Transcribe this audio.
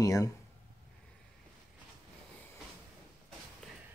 In.